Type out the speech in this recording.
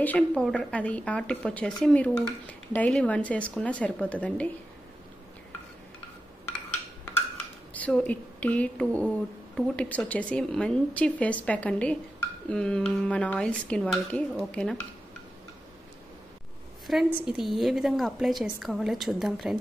Foundation powder అది ఆ tip వచ్చేసి మీరు డైలీ వన్స్ వేసుకున్నా సరిపోతుందండి. సో ఈ టూ టిప్స్ వచ్చేసి మంచి ఫేస్ ప్యాక్ అండి మన ఆయిల్ స్కిన్ వాళ్ళకి, ఓకేనా ఫ్రెండ్స్. ఇది ఏ విధంగా అప్లై చేసుకోవాలో చూద్దాం ఫ్రెండ్స్.